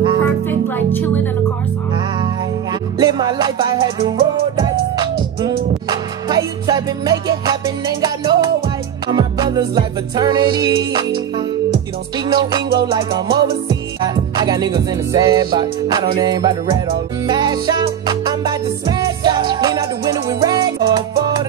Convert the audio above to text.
Perfect, like chilling in a car song. Live my life, I had to roll dice. How you trapping, make it happen, ain't got no wife. My brother's life eternity. You don't speak no English like I'm overseas. I got niggas in the sad box. I know they ain't about to rat all. Mash out, I'm about to smash out. Lean out the window with rag or for.